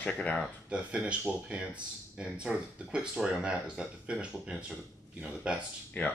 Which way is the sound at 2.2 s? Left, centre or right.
Centre.